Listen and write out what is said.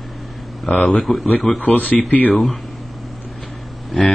Liquid cooled CPU.